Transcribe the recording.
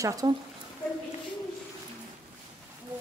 Charton.